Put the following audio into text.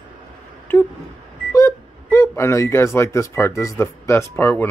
Doop, boop, boop. I know you guys like this part. This is the best part when